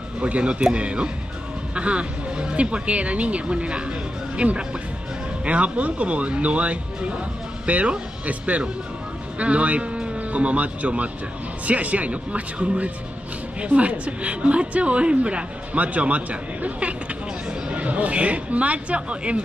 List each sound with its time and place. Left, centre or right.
0.2 s a woman's voice: right